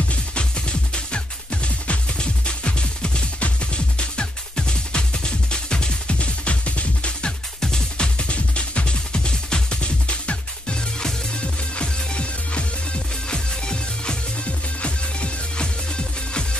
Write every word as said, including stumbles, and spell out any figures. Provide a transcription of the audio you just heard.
(no speech)